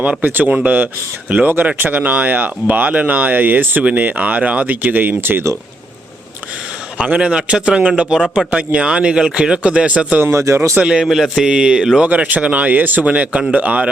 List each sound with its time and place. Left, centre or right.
0.2 s speech: right
2.2 s speech: right
3.8 s speech: right
7.1 s speech: centre
10.3 s speech: right
11.0 s speech: centre
12.0 s speech: right
13.1 s speech: right